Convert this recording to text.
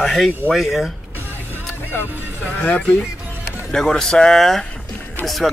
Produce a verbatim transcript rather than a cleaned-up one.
I hate waiting. I'm happy. There go the sign. Let's see if I